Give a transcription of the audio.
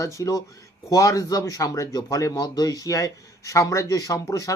ছিল খোয়ারিজম সাম্রাজ্য। ফলে মধ্য এশিয়ায় সাম্রাজ্য সম্প্রসারণ।